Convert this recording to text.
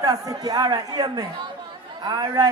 City, alright, hear me. Alright.